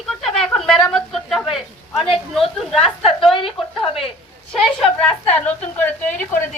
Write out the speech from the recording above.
করতে হবে, এখন মেরামত করতে হবে, অনেক নতুন রাস্তা তৈরি করতে হবে। সেই সব রাস্তা নতুন করে তৈরি করে।